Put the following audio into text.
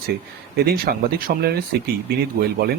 এদিন সাংবাদিক সম্মেলনে সিপি বিনীত গোয়েল বলেন।